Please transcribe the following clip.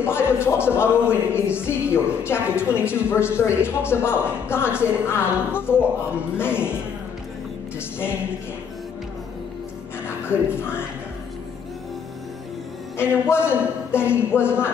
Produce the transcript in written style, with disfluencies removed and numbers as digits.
The Bible talks about over in Ezekiel chapter 22, verse 30, it talks about God said, I look for a man to stand in the gap, and I couldn't find none. And it wasn't that he was not